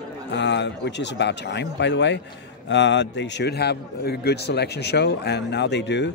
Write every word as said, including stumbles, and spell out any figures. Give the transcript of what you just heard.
uh, which is about time, by the way. Uh, they should have a good selection show, and now they do.